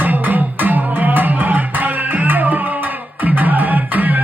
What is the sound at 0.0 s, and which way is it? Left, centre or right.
Music, right.